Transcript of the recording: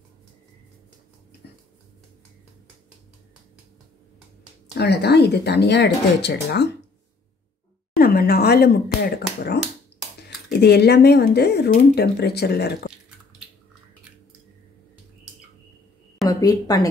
அவ்வளோதான், இது தனியாக எடுத்து வச்சிடலாம். நம்ம 4 முட்டை எடுக்க போகிறோம். இது எல்லாமே வந்து ரூம் டெம்பரேச்சரில் இருக்கும். நம்ம பீட் பண்ண.